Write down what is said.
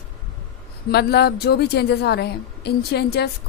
मतलब जो भी चेंजेस आ रहे हैं, इन चेंजेस।